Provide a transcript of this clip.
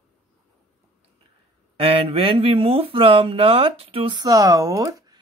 And when we move from north to south,